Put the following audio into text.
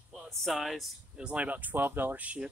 Well, its size, it was only about $12 shipped.